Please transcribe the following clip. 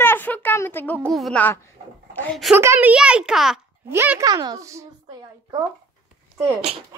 Szukamy tego gówna. Szukamy jajka! Wielkanoc. Jajko? Ty.